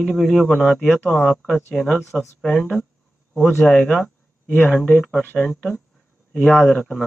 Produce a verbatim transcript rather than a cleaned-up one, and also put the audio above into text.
Video बना दिया तो आपका चैनल सस्पेंड हो जाएगा, ये हंड्रेड परसेंट याद रखना।